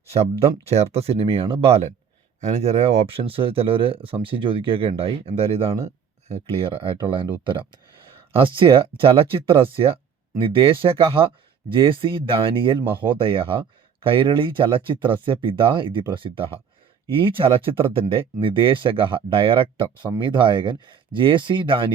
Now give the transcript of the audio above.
ശബ്ദം ചേർത്ത സിനിമയാണ് ബാലൻ. അങ്ങനെ ചെറിയ ഓപ്ഷൻസ് ചിലർ സംശയം ചോദിക്കുകയൊക്കെ ഉണ്ടായി. എന്തായാലും ഇതാണ് ക്ലിയർ ആയിട്ടുള്ള അതിന്റെ ഉത്തരം. അസ്യ ചലച്ചിത്രസ്യ നിദേശകഃ JC Daniel മഹോദയഃ കൈരളി ചലച്ചിത്രസ്യ പിതാ ഇതി പ്രസിദ്ധഃ. ഈ ചലച്ചിത്രത്തിന്റെ നിദേശകഃ ഡയറക്ടർ സംവിധായകൻ JC.